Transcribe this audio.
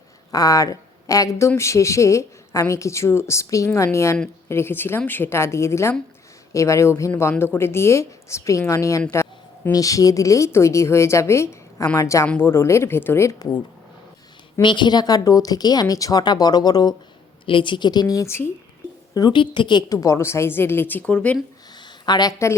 আর একদম শেষে আমি কিছু স্প্রিং অনিয়ন রেখেছিলাম, সেটা দিয়ে দিলাম। এবারে ওভেন বন্ধ করে দিয়ে স্প্রিং অনিয়নটা মিশিয়ে দিলেই তৈরি হয়ে যাবে আমার জাম্বো রোলের ভেতরের পুর। মেখে রাখা ডো থেকে আমি 6টা বড় বড় লেচি কেটে নিয়েছি। রুটির থেকে একটু বড় সাইজের লেচি করবেন। আর একটা